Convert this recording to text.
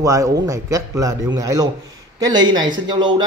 Quay uống này rất là điệu nghệ luôn. Cái ly này xin giao lưu đó.